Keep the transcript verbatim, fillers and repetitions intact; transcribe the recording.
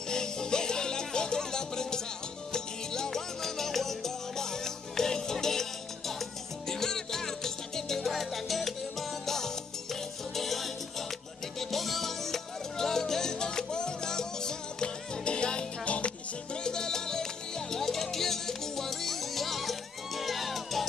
Los de la foto en la prensa y La Habana no aguanta más. Y mira esta orquesta que te mata, que te mata. La que te pone a bailar, la que te pone a gozar. Es el tren de la alegría, la que tiene cubanía.